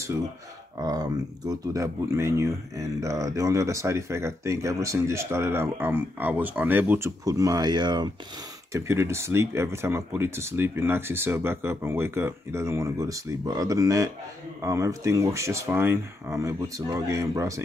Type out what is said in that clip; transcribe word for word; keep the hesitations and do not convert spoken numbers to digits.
To um, go through that boot menu. And uh, the only other side effect, I think, ever since it started, I, I'm, I was unable to put my um, computer to sleep. Every time I put it to sleep, it knocks itself back up and wake up. It doesn't want to go to sleep. But other than that, um, everything works just fine. I'm able to log in, browse the